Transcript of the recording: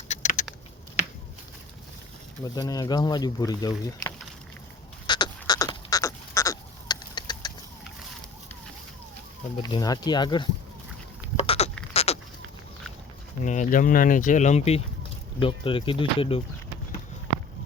બધાને અહીંયા ગામમાં જ ઊભું રહી જવું છે. બધાને હાકી આગળ. ને જમનાને છે લંપી, ડૉક્ટરે કીધું છે.